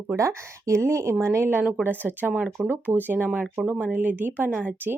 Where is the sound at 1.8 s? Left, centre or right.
Right.